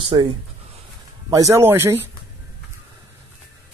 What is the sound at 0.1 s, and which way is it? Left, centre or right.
Speech, centre.